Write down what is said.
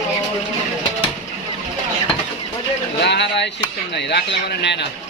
রাহারাই system নাই, রাখলে পরে নেয় না।